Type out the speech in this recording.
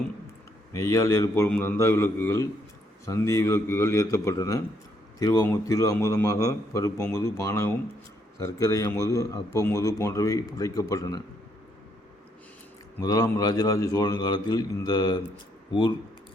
நெய்யால் ஏற்படும் நந்தா விளக்குகள், சந்தி விளக்குகள் ஏற்றப்பட்டன. திரு அமுதமாக பருப்பமுது, பானகம், சர்க்கரை அமுது, அப்பமுது போன்றவை படைக்கப்பட்டன. முதலாம் ராஜராஜ சோழன் காலத்தில் இந்த ஊர்.